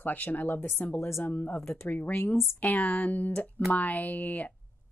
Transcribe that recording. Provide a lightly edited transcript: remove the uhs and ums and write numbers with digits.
Collection. I love the symbolism of the three rings. And my